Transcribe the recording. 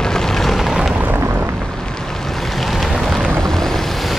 (no speech)